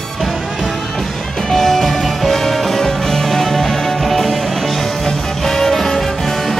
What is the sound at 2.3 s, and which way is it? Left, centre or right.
Music, centre.